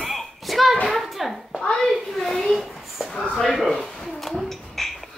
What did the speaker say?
Sky, you have a turn. I need drinks. On the table.